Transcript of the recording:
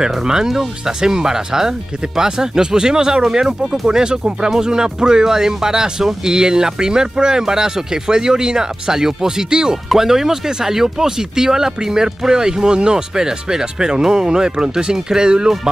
Enfermando? ¿Estás embarazada? ¿Qué te pasa? Nos pusimos a bromear un poco con eso, compramos una prueba de embarazo y en la primera prueba de embarazo, que fue de orina, salió positivo. Cuando vimos que salió positiva la primera prueba, dijimos, no, espera, espera, espera, uno de pronto es incrédulo,